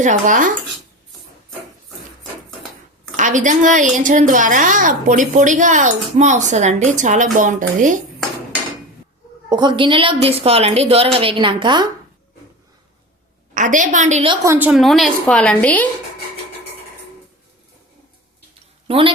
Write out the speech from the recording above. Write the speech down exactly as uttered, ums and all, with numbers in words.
రవ్వ. ఆ విధంగా వేయించడం ద్వారా పొడి పొడిగా ఉప్మా వస్తుందండి, చాలా బాగుంటుంది. ఒక గిన్నెలోకి తీసుకోవాలండి దోరగా వేగినాక. అదే బాండిలో కొంచెం నూనె వేసుకోవాలండి. నూనె.